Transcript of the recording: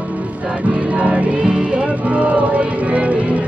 सा खिलाड़ी है कोई नहीं।